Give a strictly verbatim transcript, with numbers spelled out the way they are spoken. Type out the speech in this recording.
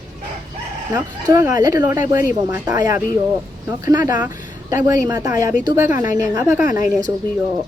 နော်ဆိုတော့ကလက်တလောတိုက်ပွဲတွေပေါ်မှာတာယာပြီးတော့နော်ခဏတာတိုက်ပွဲတွေမှာတာယာပြီးသူ့ဘက်ကနိုင်တယ်ငါ့ဘက်ကနိုင်တယ်ဆိုပြီးတော့။